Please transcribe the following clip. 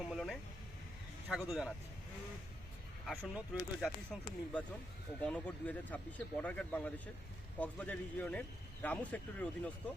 সম্মেলনে স্বাগত জানাচ্ছি। আসন্ন ত্রয়োদশ জাতীয় সংসদ নির্বাচন ও গণভোট 2026-এ বর্ডার গার্ড বাংলাদেশের কক্সবাজার রিজিয়নের রামু সেক্টরের অধীনস্থ।